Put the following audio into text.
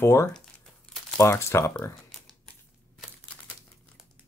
4, box topper.